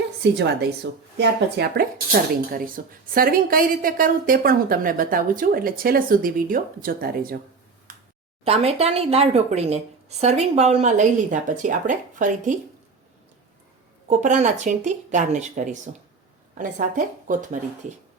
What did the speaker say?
સીજવા દઈશું. ત્યાર પછી આપણે સર્વિંગ કરીશું. સર્વિંગ કઈ રીતે કરવું તે પણ હું તમને બતાવું છું, એટલે છેલ્લે સુધી વિડીયો જોતા રહેજો. ટામેટાની દાળ ઢોકળીને સર્વિંગ બાઉલમાં લઈ લીધા પછી આપણે ફરીથી કોપરાના છીણથી ગાર્નિશ કરીશું અને સાથે કોથમરીથી.